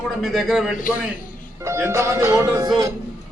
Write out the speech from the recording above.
కూడా మీ దగ్గర పెట్టుకొని ఎంతమంది ఓటర్స్.